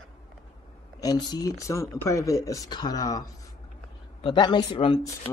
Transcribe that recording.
And see, some part of it is cut off. But that makes it run.